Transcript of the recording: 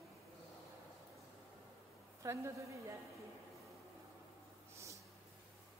Prendo due biglietti.